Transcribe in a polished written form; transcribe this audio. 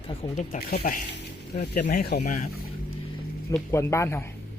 ก็คงต้องตัดเข้าไปเพื่อจะไม่ให้เขามา รบกวนบ้านเรา